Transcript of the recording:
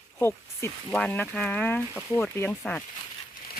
60 วันนะคะข้าวโพดเลี้ยงสัตว์